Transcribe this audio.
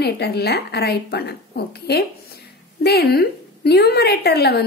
Right பண்ணணும். Okay, தென் நியூமரேட்டர்ல.